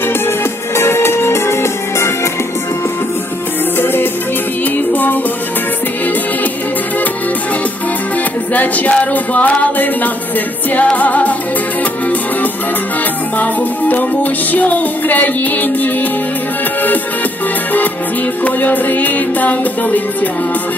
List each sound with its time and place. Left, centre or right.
0.8 s music: left
3.8 s music: left
8.5 s music: left
13.3 s music: left
18.4 s music: left